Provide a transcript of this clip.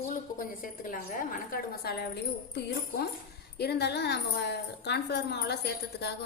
தூள் உப்பு கொஞ்சம் சேர்த்துக்கலாங்க. மணக்காடு மசாலாவிலேயும் உப்பு இருக்கும், இருந்தாலும் நம்ம கார்ன்ஃப்ளவர் மாவெல்லாம் சேர்த்ததுக்காக.